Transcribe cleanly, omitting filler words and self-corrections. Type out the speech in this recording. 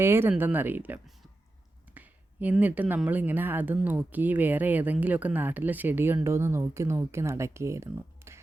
പേരെന്തെന്നറിയില്ല. എന്നിട്ട് നമ്മളിങ്ങനെ അതും നോക്കി വേറെ ഏതെങ്കിലുമൊക്കെ നാട്ടിലെ ചെടിയുണ്ടോ എന്ന് നോക്കി നോക്കി നടക്കുകയായിരുന്നു.